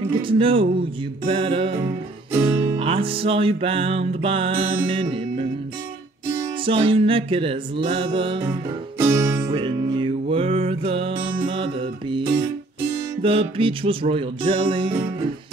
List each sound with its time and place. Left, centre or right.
0.1 s music: right
2.8 s music: right
6.6 s music: right